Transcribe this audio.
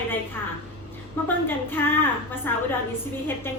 ได้ค่ะ มาเบิ่งกันค่ะว่าสาวอุดรอินซีรีเฮ็ดจัง